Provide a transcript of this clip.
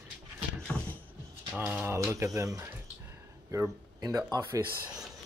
Ah, look at them. You're in the office.